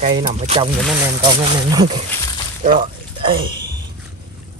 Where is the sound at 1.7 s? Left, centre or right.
Centre.